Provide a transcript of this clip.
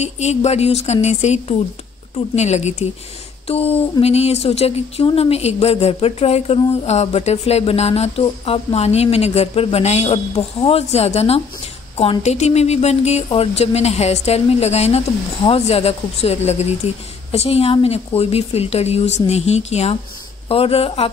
एक बार यूज़ करने से ही टूटने लगी थी। तो मैंने ये सोचा कि क्यों ना मैं एक बार घर पर ट्राई करूं बटरफ्लाई बनाना। तो आप मानिए मैंने घर पर बनाई और बहुत ज़्यादा ना क्वांटिटी में भी बन गई, और जब मैंने हेयर स्टाइल में लगाई ना तो बहुत ज़्यादा खूबसूरत लग रही थी। अच्छा, यहाँ मैंने कोई भी फ़िल्टर यूज़ नहीं किया और आप।